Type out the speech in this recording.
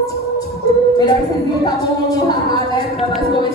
Melhor vocês gritar Mololo, haha, né? Pra nós começar.